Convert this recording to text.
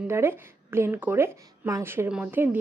ব্লেন্ডারে ব্লেন্ড করে মাংসের মধ্যে দিয়ে।